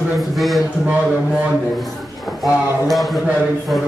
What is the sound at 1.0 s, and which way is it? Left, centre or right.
Speech, centre.